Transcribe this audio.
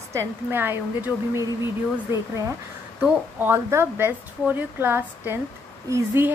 10th में आए होंगे जो भी मेरी वीडियोस देख रहे हैं, तो all the best for your class 10th। Easy।